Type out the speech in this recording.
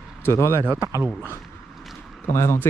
走到那条大路了。刚才从这。